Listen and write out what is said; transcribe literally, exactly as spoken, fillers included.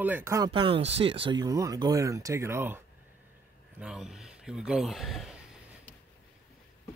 Let compound sit, so you want to go ahead and take it off. And um, here we go.